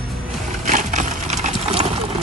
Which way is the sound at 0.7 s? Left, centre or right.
Right.